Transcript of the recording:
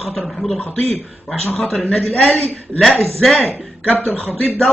خاطر محمود الخطيب وعشان خاطر النادي الأهلي؟ لا، إزاي؟ كابتن الخطيب ده.